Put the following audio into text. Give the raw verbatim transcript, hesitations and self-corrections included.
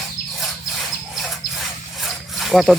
কত?